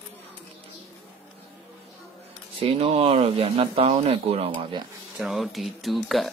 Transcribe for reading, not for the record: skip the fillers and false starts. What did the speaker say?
ဈေးနှုန်းကတော့ဗျ2900ပါဗျ။ကျွန်တော်တို့ဒီ2ကတ်။